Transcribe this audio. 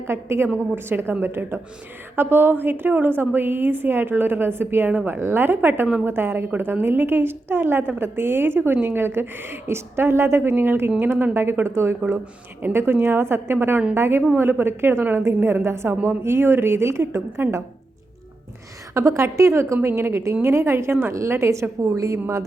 കട്ടിക്ക് നമുക്ക് മുറിച്ചെടുക്കാൻ പറ്റും കേട്ടോ. അപ്പോൾ ഇത്രയേ ഉള്ളൂ സംഭവം. ഈസി ആയിട്ടുള്ളൊരു റെസിപ്പിയാണ്. വളരെ പെട്ടെന്ന് നമുക്ക് തയ്യാറാക്കി കൊടുക്കാം. നെല്ലിക്ക ഇഷ്ടമല്ലാത്ത, പ്രത്യേകിച്ച് കുഞ്ഞുങ്ങൾക്ക് ഇഷ്ടമല്ലാത്ത കുഞ്ഞുങ്ങൾക്ക് ഇങ്ങനൊന്നും ഉണ്ടാക്കി കൊടുത്തു നോക്കിക്കോളൂ. എന്റെ കുഞ്ഞാവ സത്യം പറഞ്ഞാൽ ഉണ്ടാക്കിയപ്പോൾ മുതൽ പെറുക്കി എടുത്തോണ്ടാണ് തിന്നായിരുന്നത്. ആ സംഭവം ഈ ഒരു രീതിയിൽ കിട്ടും കണ്ടോ. അപ്പോൾ കട്ട് ചെയ്ത് വെക്കുമ്പോൾ ഇങ്ങനെ കിട്ടും. ഇങ്ങനെ കഴിക്കാൻ നല്ല ടേസ്റ്റ്, പുളിയും.